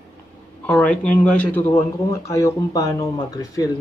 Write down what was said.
Alright, ngayon guys, ay tuturuan ko kayo kung paano mag-refill.